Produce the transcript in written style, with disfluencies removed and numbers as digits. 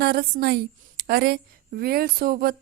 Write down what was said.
नाही. अरे, वेळ सोबत.